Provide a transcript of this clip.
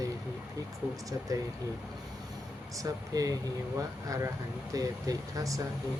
Bhikkhusatehi sabbeheva arahantehi. Dasahi